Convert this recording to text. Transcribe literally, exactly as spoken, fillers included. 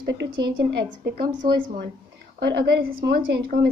Respect to change in x become so small, और अगर इस स्मॉल चेंज को हम।